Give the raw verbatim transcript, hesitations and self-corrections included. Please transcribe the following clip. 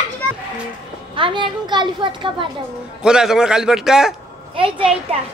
আমি এখন কালীফটকা ফাটাবো। কোথায় তোমার কালীপটকা? এই যে এইটা।